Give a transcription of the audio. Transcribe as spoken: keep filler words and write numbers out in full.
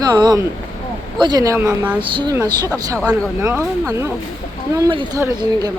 지금 어제 내가 막 스님만 수갑 사고 하는 거 너무 눈, 눈물이 터지는 게.